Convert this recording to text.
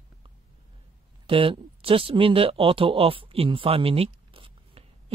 Then just mean the auto off in 5 minutes.